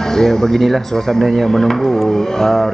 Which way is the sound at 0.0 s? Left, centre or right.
Centre.